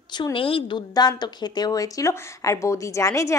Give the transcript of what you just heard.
কিচ্ছু নেই, দুর্দান্ত খেতে হয়েছিল। আর বৌদি জানে যে।